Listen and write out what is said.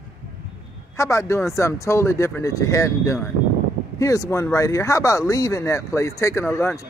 How about doing something totally different that you hadn't done? Here's one right here. How about leaving that place, taking a lunch